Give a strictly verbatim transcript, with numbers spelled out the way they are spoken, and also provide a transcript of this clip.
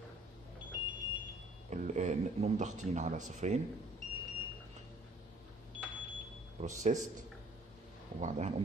نقوم ضاغطين على صفرين processed، وبعدها نقوم.